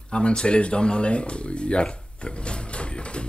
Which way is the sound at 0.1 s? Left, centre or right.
Left.